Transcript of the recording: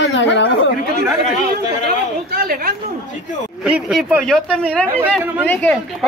Tienen que tirarse. Y pues yo te miré, y dije.